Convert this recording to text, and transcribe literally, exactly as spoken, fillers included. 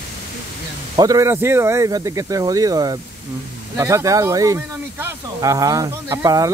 Otro hubiera sido, eh, fíjate que estoy jodido. Eh. Pasate algo ahí. En mi caso. Ajá. A parar.